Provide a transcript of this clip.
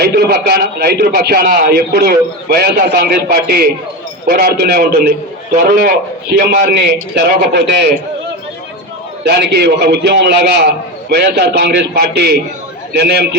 రైతుల పక్షాన ఎప్పుడు వైఎస్ఆర్ కాంగ్రెస్ పార్టీ పోరాడుతూనే ఉంటుంది. త్వరలో సీఎంఆర్ ని తెరవకపోతే దానికి ఒక ఉద్యమం లాగా వైఎస్ఆర్ కాంగ్రెస్ పార్టీ నిర్ణయం.